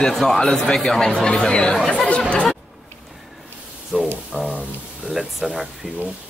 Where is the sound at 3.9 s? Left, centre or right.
Centre.